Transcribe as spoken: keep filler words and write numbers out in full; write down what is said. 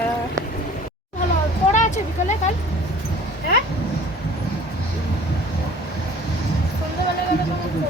ভালো হয়। পড়া আছে বিকালে কাল? হ্যাঁ, সন্ধ্যাবেলা গেলে।